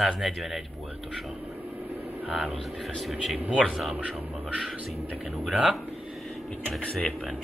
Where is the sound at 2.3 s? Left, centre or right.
Centre.